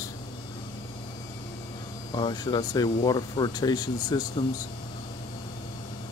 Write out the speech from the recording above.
Should I say water filtration systems.